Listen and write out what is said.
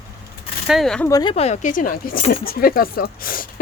사장님 한번 해봐요. 깨지나 안 깨지나 집에 가서.